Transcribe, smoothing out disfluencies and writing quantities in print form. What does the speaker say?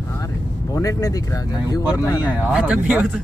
हाँ रे, बोनेट नहीं दिख रहा है, नहीं, ऊपर नहीं है यार।